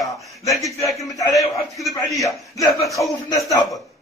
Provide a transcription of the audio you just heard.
لا لقيت فيها كلمة عرايا وحاب تكذب عليا، لا تخوف الناس تهبط.